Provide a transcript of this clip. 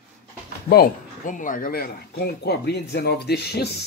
Bom, vamos lá, galera. Com o Cobrinha 19DX.